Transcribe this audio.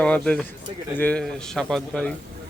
আমাদের এই যে সাপাত ভাই।